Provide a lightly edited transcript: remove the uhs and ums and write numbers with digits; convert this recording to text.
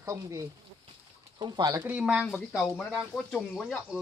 Không thì không phải là cứ đi mang vào cái cầu mà nó đang có trùng có nhộng rồi.